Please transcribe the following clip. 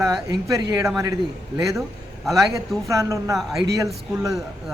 Enquiry చేయడం అనేది లేదు. అలాగే తూఫాన్లో ఉన్న ఐడియల్ స్కూల్లో